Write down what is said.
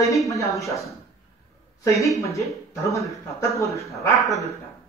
सैनिक म्हणजे अनुशासन, सैनिक म्हणजे धर्मनिष्ठा, तत्वनिष्ठा, राष्ट्रनिष्ठा.